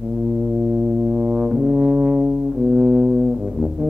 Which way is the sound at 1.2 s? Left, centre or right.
Centre.